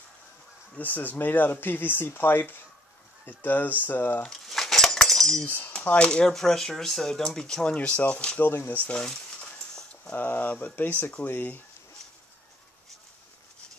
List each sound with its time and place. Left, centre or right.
0.7 s speech: left
4.3 s cutlery: centre
5.9 s speech: centre
7.7 s speech: left
8.4 s speech: left
8.9 s speech: centre
10.1 s speech: left